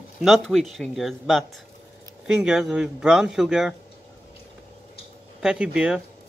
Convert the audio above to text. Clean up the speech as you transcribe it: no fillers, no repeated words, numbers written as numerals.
Not witch fingers, but fingers with brown sugar, petty beer.